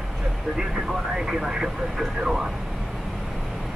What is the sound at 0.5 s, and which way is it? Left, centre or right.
Speech, centre.